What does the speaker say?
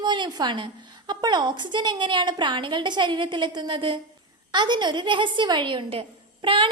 ഹീമോലിംഫാണ്. അപ്പോൾ ഓക്സിജൻ എങ്ങനെയാണ് പ്രാണികളുടെ ശരീരത്തിലെത്തുന്നത്? അതിനൊരു രഹസ്യ വഴിയുണ്ട്. പ്രാണി.